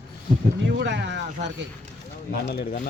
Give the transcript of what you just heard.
నీ కూడా సార్కి. నాన్న లేడు.